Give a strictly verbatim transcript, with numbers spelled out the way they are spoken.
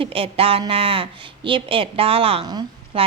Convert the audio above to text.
สิบเอ็ด ด้านหน้า ยี่สิบเอ็ด ด้านหลัง